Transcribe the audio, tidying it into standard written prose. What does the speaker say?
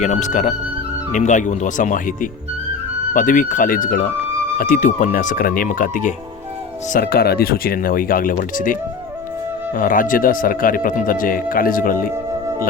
ನಮಸ್ಕಾರ. ನಿಮಗಾಗಿ ಒಂದು ಹೊಸ ಮಾಹಿತಿ. ಪದವಿ ಕಾಲೇಜುಗಳ ಅತಿಥಿ ಉಪನ್ಯಾಸಕರ ನೇಮಕಾತಿಗೆ ಸರ್ಕಾರ ಅಧಿಸೂಚನೆಯನ್ನು ಈಗಾಗಲೇ ಹೊರಡಿಸಿದೆ. ರಾಜ್ಯದ ಸರ್ಕಾರಿ ಪ್ರಥಮ ದರ್ಜೆ ಕಾಲೇಜುಗಳಲ್ಲಿ.